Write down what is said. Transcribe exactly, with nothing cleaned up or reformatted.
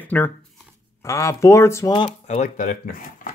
Ifner. Ah, Full Art Swamp. I like that Ifner.